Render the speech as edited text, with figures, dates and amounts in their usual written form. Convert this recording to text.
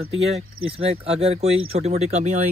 है। इसमें अगर कोई छोटी मोटी कमियां।